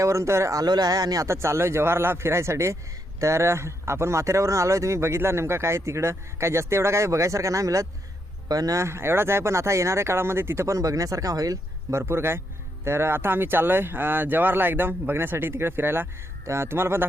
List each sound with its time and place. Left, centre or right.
0.0 s a man's voice: right
0.6 s speech: right
1.3 s a man's voice: right
8.8 s a man's voice: right
11.9 s a man's voice: right